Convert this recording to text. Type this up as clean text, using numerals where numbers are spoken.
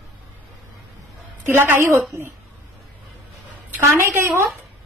तिला काही होत नाही. का नाही काही होत?